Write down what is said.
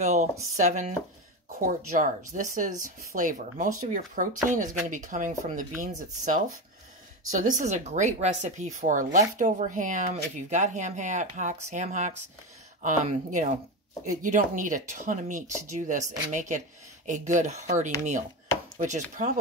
Fill 7-quart jars. This is flavor. Most of your protein is going to be coming from the beans itself. So this is a great recipe for leftover ham. If you've got ham hocks, you know, you don't need a ton of meat to do this and make it a good hearty meal, which is